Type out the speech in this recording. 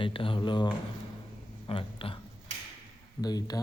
এটা হলো একটা, দুইটা।